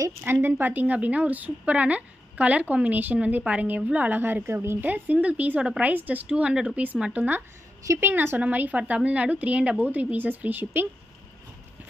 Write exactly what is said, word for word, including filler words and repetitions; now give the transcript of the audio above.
And then பார்த்தீங்க அப்படின்னா ஒரு சூப்பரான கலர் காம்பினேஷன் வந்து பாருங்கள் எவ்வளோ அழகாக இருக்குது அப்படின்ட்டு. சிங்கிள் பீஸோட price just two hundred rupees மட்டும்தான். ஷிப்பிங் நான் சொன்ன மாதிரி for Tamil Nadu three and above three pieces free shipping.